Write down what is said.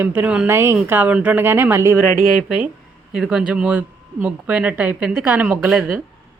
తెంపినవి ఉన్నాయి, ఇంకా ఉంటుండగానే మళ్ళీ ఇవి రెడీ అయిపోయి ఇది కొంచెం ముగ్గిపోయినట్టు అయిపోయింది, కానీ ముగ్గలేదు.